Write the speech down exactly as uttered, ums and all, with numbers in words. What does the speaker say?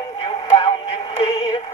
You found in me.